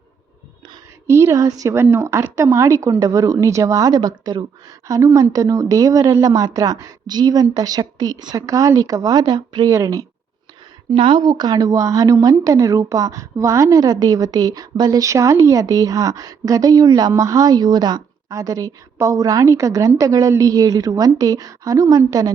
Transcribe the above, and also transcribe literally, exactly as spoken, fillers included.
ಈ ರಹಸ್ಯವನ್ನು ಅರ್ಥ ಮಾಡಿಕೊಂಡವರು ನಿಜವಾದ ಭಕ್ತರು. ಹನುಮಂತನು ದೇವರಲ್ಲ ಮಾತ್ರ, ಜೀವಂತ ಶಕ್ತಿ, ಸಕಾಲಿಕವಾದ ಪ್ರೇರಣೆ. ನಾವು ಕಾಣುವ ಹನುಮಂತನ ರೂಪ ವಾನರ ದೇವತೆ, ಬಲಶಾಲಿಯ ದೇಹ, ಗದೆಯುಳ್ಳ ಮಹಾಯೋಧ. ಆದರೆ ಪೌರಾಣಿಕ ಗ್ರಂಥಗಳಲ್ಲಿ ಹೇಳಿರುವಂತೆ ಹನುಮಂತನ.